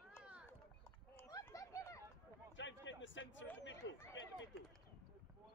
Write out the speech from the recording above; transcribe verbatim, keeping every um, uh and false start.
James, get in the centre, in the middle. Get in the middle.